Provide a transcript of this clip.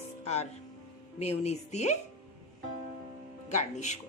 আর mayonnaise দিয়ে garnish করব।